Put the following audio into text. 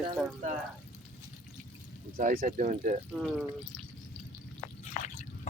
যাই সাইড মধ্যে।